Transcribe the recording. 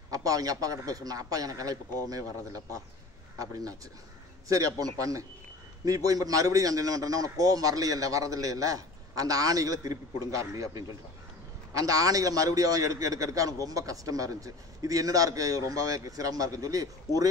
அப்பா அவங்க அப்பா கிட்ட போய் சொன்னேன், அப்பா எனக்கெல்லாம் இப்போ கோவமே வர்றதில்லப்பா அப்படின்னாச்சு. சரி அப்போ ஒன்று பண்ணு, நீ போய் மறுபடியும் அந்த என்ன பண்ணுறேன்னா உனக்கு கோவம் வரலையே இல்லை வர்றதில்லை இல்லை, அந்த ஆணிகளை திருப்பி பிடுங்க ஆரம்பி அப்படின்னு சொல்கிறான். அந்த ஆணிகளை மறுபடியும் அவன் எடுக்க எடுக்க எடுக்க அவனுக்கு ரொம்ப கஷ்டமாக இருந்துச்சு. இது என்னடா இருக்குது, ரொம்பவே சிரமமாக இருக்குன்னு சொல்லி ஒரே.